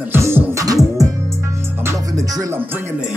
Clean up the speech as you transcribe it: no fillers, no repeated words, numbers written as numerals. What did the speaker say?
I'm loving the drill, I'm bringing the